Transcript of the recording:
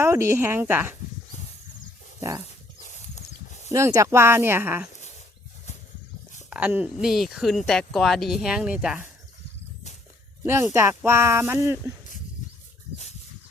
วดีแฮงจ้ะ จ้ะ เนื่องจากว่าเนี่ยค่ะ อันนี้ขึ้นแตกกอดีแฮงนี่จ้ะ เนื่องจากว่ามัน